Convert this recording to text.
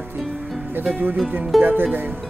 थी। ये तो जो जो दिन जाते गए।